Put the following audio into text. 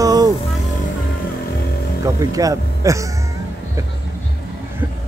ขอบคุณครับ.